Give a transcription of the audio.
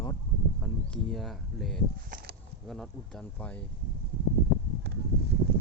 น็อตคันเกียร์เลส แล้วก็น็อตอุดจานไฟ